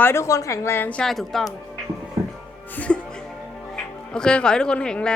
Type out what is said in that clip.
อให้ทุกคนแข็งแรงใช่ถูกต้อง โอเค ขอให้ทุกคนแข็งแรง